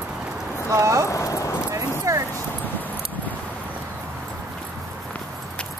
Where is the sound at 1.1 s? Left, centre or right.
Left.